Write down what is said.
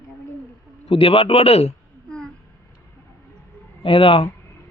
പുതിയ പാട്ട് പാട്. ഏതാ?